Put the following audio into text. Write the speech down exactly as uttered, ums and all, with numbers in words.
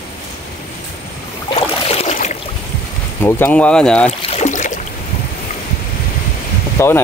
Mũi cắn quá cả nhà ơi. Tối nay.